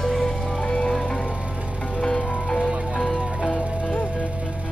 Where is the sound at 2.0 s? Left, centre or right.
Centre.